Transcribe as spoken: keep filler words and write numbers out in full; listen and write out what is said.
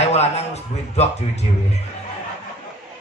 Lanang wis duwe ndok dhewe-dhewe.